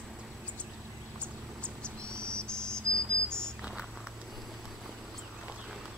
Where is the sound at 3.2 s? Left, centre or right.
Centre.